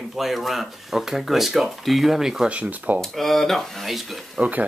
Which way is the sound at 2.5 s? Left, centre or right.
Right.